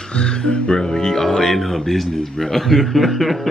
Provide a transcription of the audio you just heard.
Bro, he all in her business, bro.